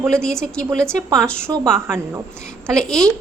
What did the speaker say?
বলে দিয়েছে, কি বলেছে? 552। তাহলে এই